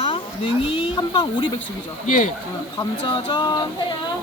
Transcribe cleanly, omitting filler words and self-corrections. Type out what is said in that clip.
능이, 한방 오리백숙이죠. 예. 감자전.